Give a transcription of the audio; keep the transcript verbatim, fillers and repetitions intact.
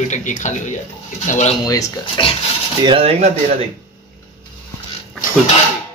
टंकी खाली हो जाता है, इतना बड़ा मुंह है इसका। तेरा देख ना, तेरा देख, खुद का देख।